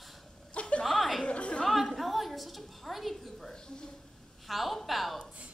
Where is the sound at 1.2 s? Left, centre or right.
Left.